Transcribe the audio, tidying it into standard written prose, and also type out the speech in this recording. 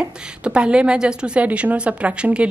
तो पहले मैं जस्ट उसे एडिशन और सब्ट्रैक्शन के